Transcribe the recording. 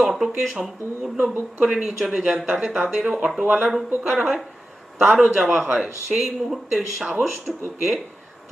অটোকে সম্পূর্ণ বুক করে নিয়ে চলে যান, তাহলে তাদেরও অটোওয়ালার উপকার হয়, তারও যাওয়া হয়। সেই মুহূর্তে ওই সাহসটুকুকে।